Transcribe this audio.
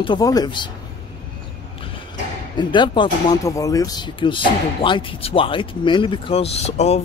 Of Olives. In that part of Mount of Olives, you can see the white, it's white, mainly because of